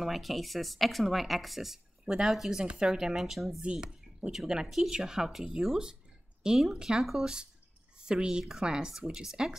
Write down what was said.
Y cases, x and y axis, without using third dimension z, which we're going to teach you how to use in Calculus 3 class, which is x.